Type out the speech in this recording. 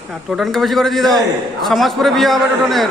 আর টোটনকে বেশি করে দিয়ে দাও, 6 মাস পরে বিয়ে হবে টোটনের।